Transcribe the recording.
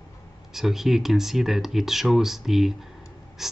So here you can see that it shows the